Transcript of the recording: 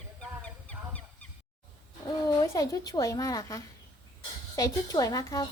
โอ้ยใส่ชุดฉวยมาเหรอคะ ใส่ชุดฉวยมาคา